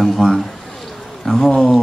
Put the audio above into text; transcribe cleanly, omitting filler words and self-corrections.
花，然后。